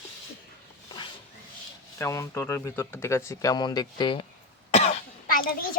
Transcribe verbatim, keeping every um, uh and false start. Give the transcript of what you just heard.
কেমন টোটোর ভিতরটা দেখাচ্ছি, কেমন দেখতে। পাল্টা।